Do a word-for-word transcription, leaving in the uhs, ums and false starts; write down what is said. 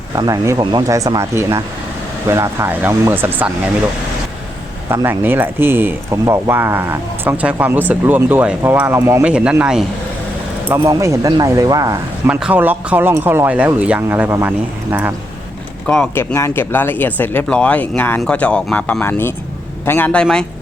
ตำแหน่งนี้ผมต้องใช้สมาธินะ เวลาถ่ายแล้วมือสั่นๆไงไม่รู้ ตำแหน่งนี้แหละที่ผมบอกว่าต้องใช้ความรู้สึกร่วมด้วย เพราะว่าเรามองไม่เห็นด้านใน เรามองไม่เห็นด้านในเลยว่า มันเข้าล็อกเข้าร่องเข้ารอยแล้วหรือยังอะไรประมาณนี้นะครับ ก็เก็บงานเก็บรายละเอียดเสร็จเรียบร้อย งานก็จะออกมาประมาณนี้ ใช้งานได้ไหม